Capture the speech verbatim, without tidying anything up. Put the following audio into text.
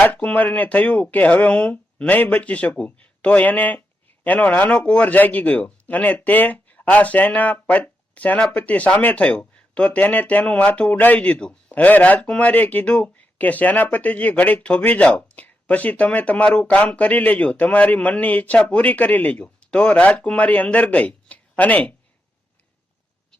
રાજકુમારીને થયું કે હવે હું નહીં બચી શકું, તો એને એનો નાનો કુંવર જાગી ગયો અને તે આ સેના સેનાપતિ સામે થયો, તો તેને તેનું માથું ઉડાવી દીધું. હવે રાજકુમારીએ કીધું કે સેનાપતિજી, ઘડીક થોભી જાઓ, પછી તમે તમારું કામ કરી લેજો, તમારી મનની ઈચ્છા પૂરી કરી લેજો. તો રાજકુમારી અંદર ગઈ અને